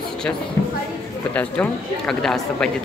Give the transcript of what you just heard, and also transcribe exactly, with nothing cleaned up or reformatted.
Сейчас подождем, когда освободит.